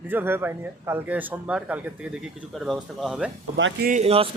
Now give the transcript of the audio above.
নিজেও ভেবে পাইনি। কালকে সোমবার, কালকের থেকে দেখি কিছু একটা ব্যবস্থা করা হবে। তো বাকি এই।